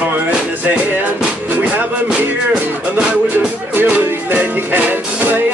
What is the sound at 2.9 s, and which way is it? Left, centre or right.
Music, centre.